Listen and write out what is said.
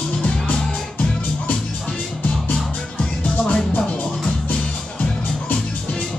干嘛一直看我？